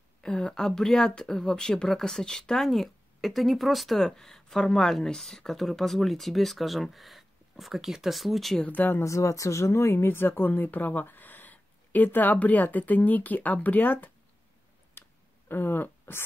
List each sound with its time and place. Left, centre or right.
0.2 s speech: centre
8.5 s speech: left
9.0 s speech: left
15.0 s a sound: left